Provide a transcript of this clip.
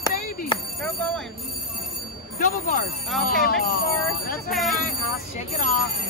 Baby. Still going. Double bars. Okay, mixed bars. That's okay. I'll shake it off.